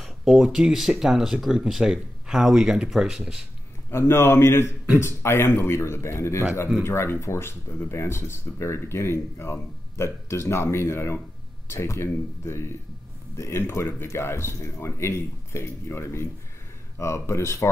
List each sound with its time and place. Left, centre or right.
0.0 s speech: centre
3.9 s speech: left